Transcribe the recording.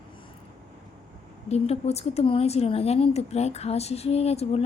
ডিমটা পোচ করতে মনে ছিল না জানেন তো, প্রায় খাওয়া শেষ হয়ে গেছে। বললাম।